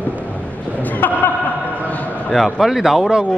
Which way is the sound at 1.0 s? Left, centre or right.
Left.